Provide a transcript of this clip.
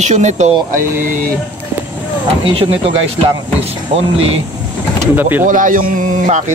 Issue nito ay, ang issue nito guys lang is only In the Philippines. Wala yung makina.